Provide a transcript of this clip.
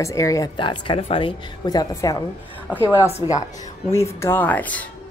Area. That's kind of funny without the fountain. Okay, what else we got? We've got